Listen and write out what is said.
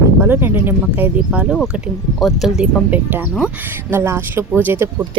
దీపాలు, 2 నిమ్మకాయ దీపాలు, ఒకటి ఒత్తుల దీపం పెట్టాను. ఇంకా లాస్ట్లో పూజ అయితే పూర్తి.